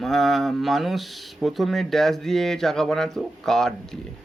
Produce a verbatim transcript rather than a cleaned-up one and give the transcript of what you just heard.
মানুষ প্রথমে ড্যাশ দিয়ে চাকা বানাতো, কাঠ দিয়ে।